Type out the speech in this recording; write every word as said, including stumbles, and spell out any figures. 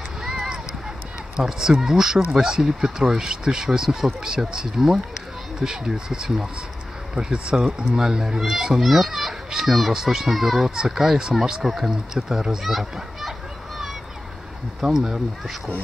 Арцыбушев Василий Петрович, тысяча восемьсот пятьдесят седьмой — тысяча девятьсот семнадцатый. Профессиональный революционер, член Восточного бюро ЦК и Самарского комитета эр эс дэ эр пэ. И там, наверное, это школа.